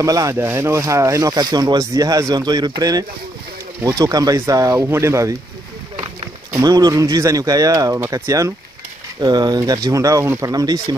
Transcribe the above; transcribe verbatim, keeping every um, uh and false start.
Malada heno heno wakati ondoazia hazi wanzo ireprene woto kamba iza uhonde mbavi muhimu do rumjuiza ni ukaya wakati yanu uh, ngarjihundao hunu parnamdisi.